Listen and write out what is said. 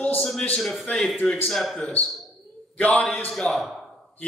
Full submission of faith to accept this. God is God. He